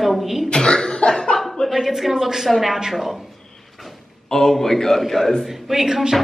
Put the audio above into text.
A week. Like, it's gonna look so natural. Oh my god, guys. Wait, come show.